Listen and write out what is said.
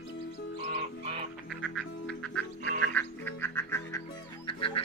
(no speech)